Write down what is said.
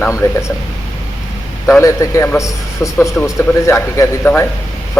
নাম রেখেছেন। তাহলে এ থেকে আমরা সুস্পষ্ট বুঝতে পারি যে আকিকা দিতে হয়।